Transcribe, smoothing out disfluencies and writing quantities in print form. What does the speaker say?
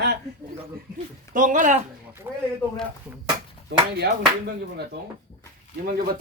ตรงก็เหรอ ไม่เลยตรงแล้ว ตรงอย่างเดียวคุณยืนเบิ่งอยู่บนกระตรง ยืนเบิ่งอยู่ประ